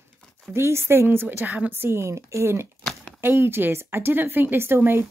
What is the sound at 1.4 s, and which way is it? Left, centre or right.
A woman's voice, right.